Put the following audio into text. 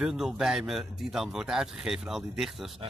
Bundel bij me die dan wordt uitgegeven aan al die dichters.